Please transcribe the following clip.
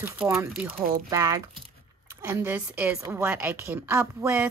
To form the whole bag. And this is what I came up with.